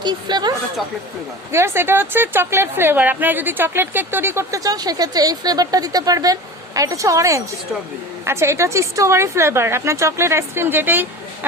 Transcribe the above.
কি flavour? Chocolate flavour. Viewers, এটা হচ্ছে চকলেট ফ্লেভার। আপনারা যদি চকলেট কেক তৈরি করতে চান সেক্ষেত্রে এই ফ্লেভারটা দিতে পারবেন। আর এটা হচ্ছে অরেঞ্জ, স্ট্রবেরি। আচ্ছা, এটা হচ্ছে স্ট্রবেরি ফ্লেভার। আপনার chocolate ice cream যেটাই